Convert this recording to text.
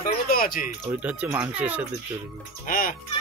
আছে। ওইটা হচ্ছে মাংসের সাথে চর্বি। হ্যাঁ।